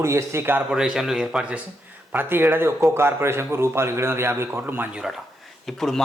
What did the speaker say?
3 SC కార్పొరేషన్లు ఏర్పాటు చేసి ప్రతి ఏడాది ఒక్కో కార్పొరేషన్కు రూపాయలు 750 కోట్లు మంజూరట. ఇప్పుడు.